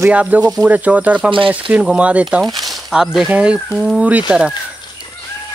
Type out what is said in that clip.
अभी आप देखो पूरे चौतरफा मैं स्क्रीन घुमा देता हूँ, आप देखेंगे कि पूरी तरफ।